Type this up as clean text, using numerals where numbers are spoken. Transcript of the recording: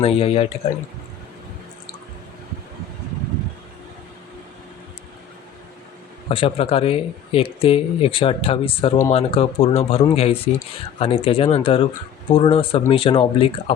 नाही आहे या ठिकाणी. अशा प्रकारे 1 ते 128 सर्व मानकं पूर्ण भरून घ्यायची आणि त्याच्यानंतर पूर्ण सबमिशन ऑब्लिक.